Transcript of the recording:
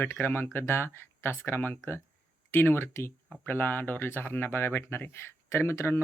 गट क्रमांक 10 तास क्रमांक 3वरती आपल्याला डोरलीचा हरणा बघायला भेटणार आहे. तर मित्रांनो.